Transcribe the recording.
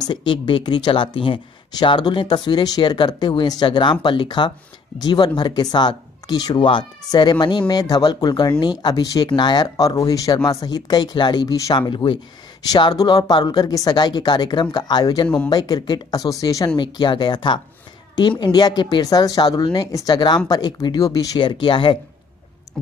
से एक बेकरी चलाती हैं। शार्दुल ने तस्वीरें शेयर करते हुए इंस्टाग्राम पर लिखा, जीवन भर के साथ की शुरुआत। सेरेमनी में धवल कुलकर्णी, अभिषेक नायर और रोहित शर्मा सहित कई खिलाड़ी भी शामिल हुए। शार्दुल और पारुलकर की सगाई के कार्यक्रम का आयोजन मुंबई क्रिकेट एसोसिएशन में किया गया था। टीम इंडिया के पेसर शार्दुल ने इंस्टाग्राम पर एक वीडियो भी शेयर किया है।